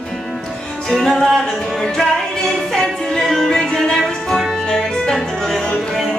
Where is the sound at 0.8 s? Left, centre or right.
Centre.